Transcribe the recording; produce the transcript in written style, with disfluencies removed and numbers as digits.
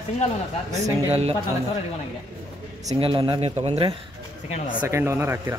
Single owner sir. Single. 24,000 driven ಆಗಿದೆ. Single owner. ನೀವು ತೊಗೊಂಡ್ರೆ second owner. Second owner ಆಗ್ತೀರಾ.